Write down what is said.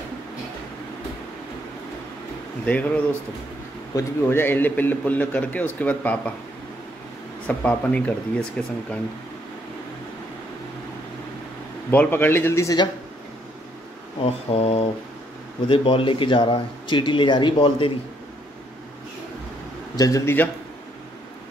देख रहे हो दोस्तों, कुछ भी हो जाए एल्ले पिल्ले पुल्ले करके उसके बाद पापा, सब पापा नहीं कर दिए इसके संग कांड। बॉल पकड़ ले जल्दी से जा। ओहो वो देख बॉल लेके जा रहा है, चींटी ले जा रही बॉल तेरी, जा जल्दी जा।